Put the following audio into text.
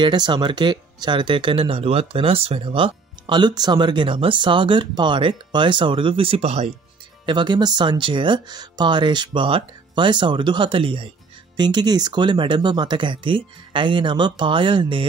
සමර්ගේ චරිතය කරන නළුවත් වෙනස් වෙනවා. අලුත් සමර්ගේ නම සාගර් පාරෙක්, වයස අවුරුදු 25යි. ඒ වගේම සංජය පාරේෂ් භාට්, වයස අවුරුදු 40යි. පින්කිගේ ඉස්කෝලේ මැඩම්ව මතක ඇති. ඇයගේ නම පායල්.